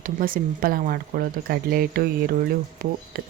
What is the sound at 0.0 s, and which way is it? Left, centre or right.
Speech, right.